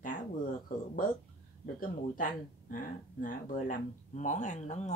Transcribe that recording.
Cá vừa khử bớt được cái mùi tanh, vừa làm món ăn nó ngon.